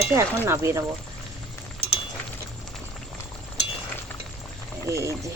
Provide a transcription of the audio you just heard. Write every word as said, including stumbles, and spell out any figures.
এখন নামিয়ে নেবো। এই যে।